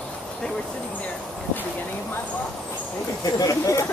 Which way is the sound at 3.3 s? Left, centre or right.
Left.